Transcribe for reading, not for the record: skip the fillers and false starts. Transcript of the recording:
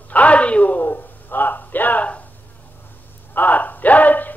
Талию. Опять, опять.